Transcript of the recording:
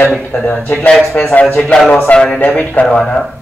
Debit કરી દેવાના. જેટલા એક્સપેન્સ આવે, જેટલા લોસ આવે એને ડેબિટ કરવાના.